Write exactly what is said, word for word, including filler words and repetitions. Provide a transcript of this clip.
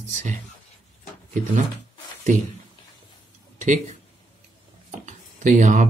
छः, कितना तीन, ठीक। तो यहाँ।